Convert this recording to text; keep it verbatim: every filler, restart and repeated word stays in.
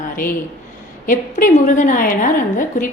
எப்படி முருகநாயனார் அந்த குறி.